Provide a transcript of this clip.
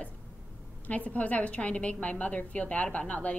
I suppose I was trying to make my mother feel bad about not letting